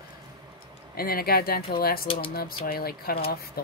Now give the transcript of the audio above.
And then it got down to the last little nub, so I like cut off the